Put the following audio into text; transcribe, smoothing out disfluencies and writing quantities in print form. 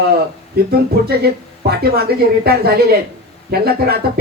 इथून पुढचे जे पाठीमागे जे रिटायर झालेले आहेत त्यांना तर आता.